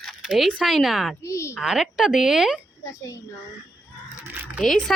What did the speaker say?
এই সাইনাজ, আর একটা দে। এই।